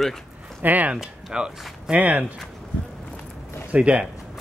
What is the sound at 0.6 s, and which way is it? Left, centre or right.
Speech, right.